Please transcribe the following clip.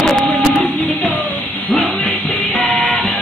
When you didn't even know. Louisiana.